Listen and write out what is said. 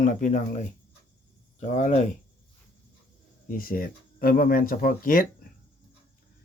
นะพี่น้องเอ้ย จอเลย พิเศษ เอ้ย บ่แม่นเฉพาะกิจ